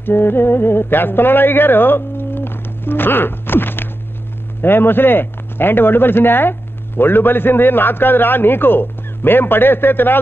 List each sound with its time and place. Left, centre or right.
0.0 s a man's voice: left